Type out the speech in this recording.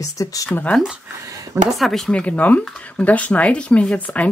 Gestitchten Rand. Und das habe ich mir genommen und da schneide ich mir jetzt